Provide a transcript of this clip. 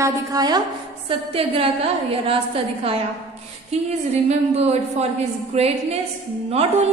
दिखाया? सत्याग्रह का रास्ता दिखाया। He is remembered for his greatness not only